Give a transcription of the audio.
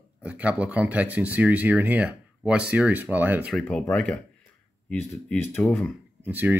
A couple of contacts in series here and here. Why series? Well, I had a 3-pole breaker. Used two of them in series.